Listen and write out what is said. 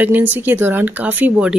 Pregnancy के दौरान काफ़ी बॉडी।